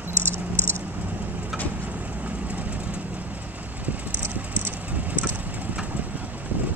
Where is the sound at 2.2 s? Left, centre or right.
Right.